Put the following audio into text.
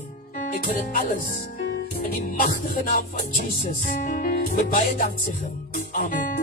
Ek bid dit alles in die magtige naam van Jesus met baie danksegging. Amen.